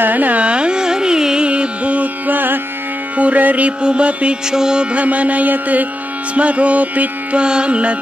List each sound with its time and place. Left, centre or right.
0.0 s carnatic music: right
0.5 s carnatic music: right
3.2 s music: right
3.8 s music: right
4.5 s carnatic music: centre
4.9 s music: right
7.4 s music: right